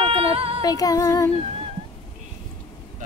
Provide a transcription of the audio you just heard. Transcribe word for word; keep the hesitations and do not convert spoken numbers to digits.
Coconut bacon.